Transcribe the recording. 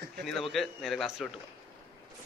ഇനി നമുക്ക് നേരെ ക്ലാസ്സിലോട്ട് പോകാം.